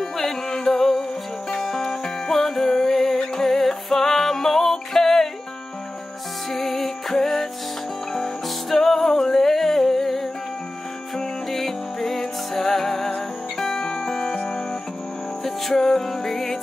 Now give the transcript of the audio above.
Windows, wondering if I'm okay. Secrets stolen from deep inside. The drum beats.